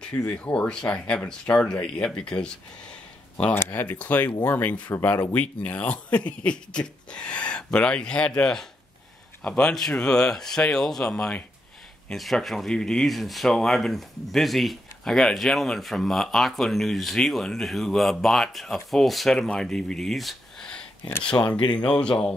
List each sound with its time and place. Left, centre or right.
0.0 s speech: centre
3.5 s speech: left
21.5 s speech: left
21.7 s speech: centre